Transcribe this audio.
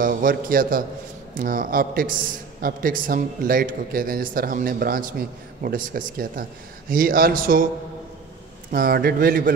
Work किया था। Optics हम लाइट को कहते हैं, जिस तरह हमने ब्रांच में वो डिस्कस किया था। He also did valuable.